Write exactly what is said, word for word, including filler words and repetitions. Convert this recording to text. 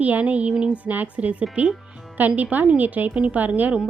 ஈஸியான evening snacks recipe. கண்டிப்பாக நீங்கள் ட்ரை பண்ணி பாருங்கள். ரொம்ப.